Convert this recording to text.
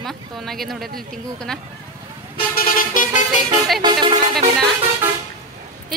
ᱢᱟ ᱛᱚ ᱚᱱᱟᱜᱮ ᱱᱚᱰᱮ ᱫᱚᱞᱮ ᱛᱤᱸᱜᱩ ᱟᱠᱟᱱᱟ᱾ 2 ᱵᱟᱡᱮ 1 ᱜᱷᱚᱱᱴᱟ ᱢᱤᱫᱴᱟᱝ ᱢᱟᱲᱟᱝ ᱨᱮ ᱢᱮᱱᱟᱜᱼᱟ᱾